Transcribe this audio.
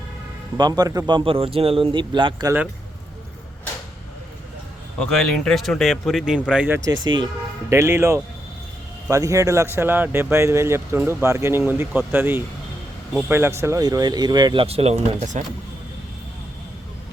Bumper to bumper original ఉంది, black colour. ఒకవేళ interest ఉంటే చెప్పుర్రి. దీని ప్రైస్ వచ్చేసి ఢిల్లీలో 17,75,000 చెప్తుండు. బార్గెనింగ్ ఉంది. కొత్తది 30 లక్షలు, 27 లక్షలు ఉందంట సార్.